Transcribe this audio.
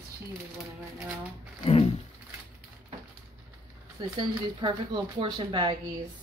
Cheese is winning right now. So they send you these perfect little portion baggies.